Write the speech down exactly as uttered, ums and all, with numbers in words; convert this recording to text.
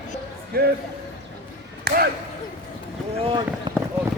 Give. Five. Good. Okay.